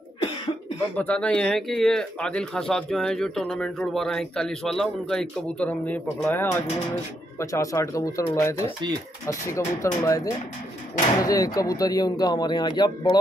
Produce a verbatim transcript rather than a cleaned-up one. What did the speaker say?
बस बताना यह है कि ये आदिल खान साहब जो हैं, जो टूर्नामेंट उड़वा रहे हैं इकतालीस वाला, उनका एक कबूतर हमने पकड़ा है। आज उन्होंने पचास साठ कबूतर उड़ाए थे, अस्सी अस्सी कबूतर उड़ाए थे, उसमें से एक कबूतर ये उनका हमारे यहाँ आ गया। बड़ा।